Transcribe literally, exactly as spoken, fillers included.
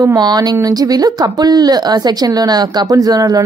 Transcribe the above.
Morning నుంచి వీళ్ళు couple section లో, కపుల్ జోన్ లో.